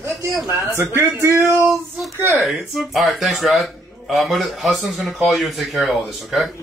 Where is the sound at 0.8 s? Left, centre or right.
Right.